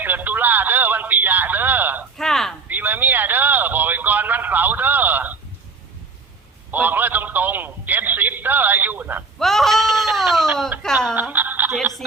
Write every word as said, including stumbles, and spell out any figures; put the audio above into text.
เกิดตุลาเด้อวันปิยะเด้อ ค่ะ ปีมะเมียเด้อบอกไว้ก่อนวันเสาร์เด้อบอกเลยตรงๆเจ็ดสิบเด้ออายุน่ะ ว้าวค่ะ เจ็ดสิ